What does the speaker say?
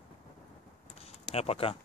Я пока.